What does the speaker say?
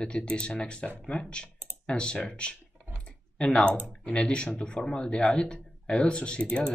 That it is an exact match and search. And now, in addition to formaldehyde, I also see the other